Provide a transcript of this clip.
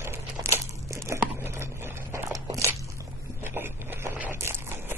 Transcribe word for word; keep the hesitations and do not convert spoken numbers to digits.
(no speech)